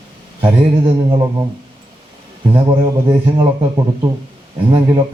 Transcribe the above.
കരയരുത് നിങ്ങളൊന്നും. പിന്നെ കുറേ ഉപദേശങ്ങളൊക്കെ കൊടുത്തു. എന്നെങ്കിലൊക്കെ.